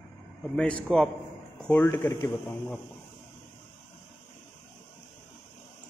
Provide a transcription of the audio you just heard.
अब मैं इसको आप होल्ड करके बताऊंगा आपको।